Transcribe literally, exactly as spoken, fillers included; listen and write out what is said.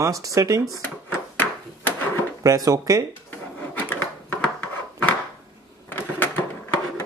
Advanced settings, press OK.